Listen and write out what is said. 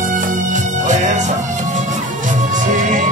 Oye, Elsa. Sí.